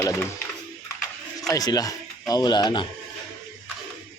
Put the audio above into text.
Pala dun. Ay sila. Ah, wala na.